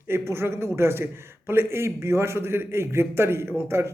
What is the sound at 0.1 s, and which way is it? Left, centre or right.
A man's voice, right.